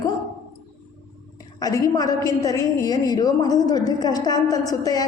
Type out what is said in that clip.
ಅಡುಗೆ ಮಾಡೋಕ್ಕಿಂತ ರೀ ಏನು ವಿಡಿಯೋ ಮಾಡೋದು ದೊಡ್ಡ ಕಷ್ಟ ಅಂತ ಅನ್ಸುತ್ತೆ.